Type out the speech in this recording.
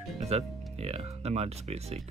Is that? Yeah, that might just be a secret.